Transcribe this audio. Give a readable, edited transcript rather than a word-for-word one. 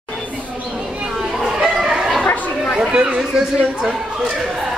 Look, there he is, there's the lantern.